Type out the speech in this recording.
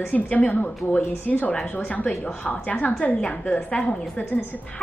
性比较没有那么多，以新手来说相对友好。加上这两个腮红颜色真的是太。